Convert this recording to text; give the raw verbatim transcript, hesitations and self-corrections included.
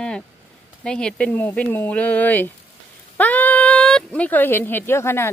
ก ได้เห็ดเป็นหมู่เป็นหมู่เลย ป๊าดไม่เคยเห็นเห็ดเยอะขนาด